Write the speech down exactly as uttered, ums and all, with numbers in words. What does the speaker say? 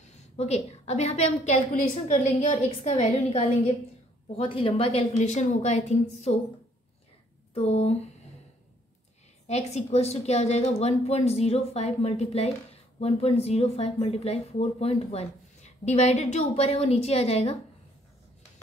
Okay, अब यहाँ पे हम कैलकुलेशन कर लेंगे और एक्स का वैल्यू निकालेंगे। बहुत ही लंबा कैलकुलेशन होगा I think so. तो x equals to क्या हो जाएगा, one point zero five multiply one point zero five multiply four point one, divided जो ऊपर है वो नीचे आ जाएगा।